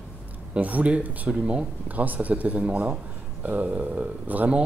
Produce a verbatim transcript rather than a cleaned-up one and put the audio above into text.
On voulait absolument, grâce à cet événement-là, euh, vraiment.